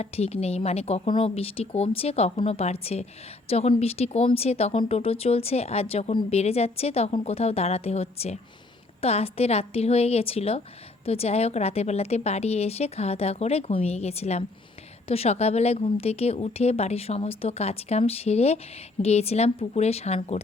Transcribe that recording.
ঠিক নেই, মানে কখনো বৃষ্টি কমছে কখনো বাড়ছে। যখন বৃষ্টি কমছে তখন টোটো চলছে, আর যখন বেড়ে যাচ্ছে তখন কোথাও দাঁড়াতে হচ্ছে। তো আসতে রাত্রির হয়ে গেছিলো। তো যাই হোক, রাতের বেলাতে বাড়ি এসে খাওয়া দাওয়া করে ঘুমিয়ে গেছিলাম। তো সকালবেলায় ঘুম থেকে উঠে বাড়ির সমস্ত কাজকাম সেরে গিয়েছিলাম পুকুরে স্নান করতে।